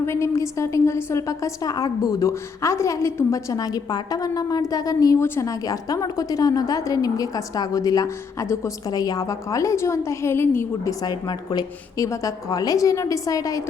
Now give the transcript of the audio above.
ನಿಮಗೆ ಸ್ಟಾರ್ಟಿಂಗಲ್ಲಿ ಸ್ವಲ್ಪ ಕಷ್ಟ ಆಗ್ಬೋದು. ಆದರೆ ಅಲ್ಲಿ ತುಂಬ ಚೆನ್ನಾಗಿ ಪಾಠವನ್ನು ಮಾಡಿದಾಗ ನೀವು ಚೆನ್ನಾಗಿ ಅರ್ಥ ಮಾಡ್ಕೋತೀರಾ ಅನ್ನೋದಾದರೆ ನಿಮಗೆ ಕಷ್ಟ ಆಗೋದಿಲ್ಲ. ಅದಕ್ಕೋಸ್ಕರ ಯಾವ ಕಾಲೇಜು ಅಂತ ಹೇಳಿ ನೀವು ಡಿಸೈಡ್ ಮಾಡ್ಕೊಳ್ಳಿ. ಇವಾಗ ಕಾಲೇಜ್ ಏನೋ ಡಿಸೈಡ್ ಆಯಿತು.